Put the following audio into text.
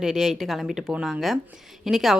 Ready ஆகிட்டு கிளம்பிட்டு போனாங்க. இன்றைக்கி.